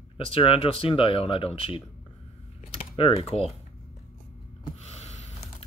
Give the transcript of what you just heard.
Mr. Androstenedione, I don't cheat. Very cool.